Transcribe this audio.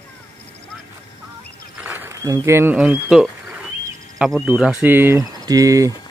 Mungkin untuk apa durasi di